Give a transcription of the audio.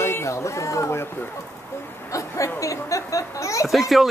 Now, look at him go way up there. I think the only